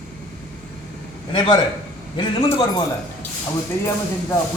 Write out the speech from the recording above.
என்னை பாரு, என்னை நிமிர்ந்து பாரு முதல்ல. அவங்க தெரியாமல் செஞ்சா.